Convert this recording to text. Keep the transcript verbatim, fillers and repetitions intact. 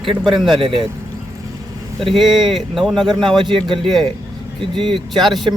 मार्केटपर्यंत झालेले आहेत. तर हे नवनगर नावाची एक गल्ली आहे की जी चारशे.